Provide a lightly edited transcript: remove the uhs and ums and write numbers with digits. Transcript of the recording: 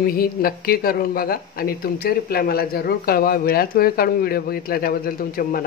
तुम्हीही नक्की करून बघा आणि तुमचे रिप्लाय मला जरूर कळवा. वेळात वेळ काढून व्हिडिओ बघितला त्याबद्दल तुमचे मना.